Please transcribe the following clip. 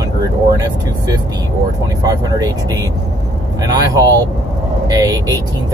Or an F-250 or 2500 HD, and I haul a 18,000.